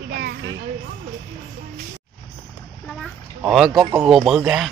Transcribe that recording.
Ôi, có con rùa bự kìa.